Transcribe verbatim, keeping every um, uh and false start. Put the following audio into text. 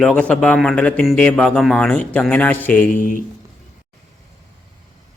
ലോകസഭാ മണ്ഡലത്തിന്റെ ഭാഗമാണ് ചങ്ങനാശ്ശേരി.